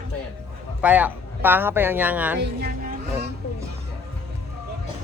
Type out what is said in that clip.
ไปอ่ะปลาเข้าไปยังงาน ไปย่างงาน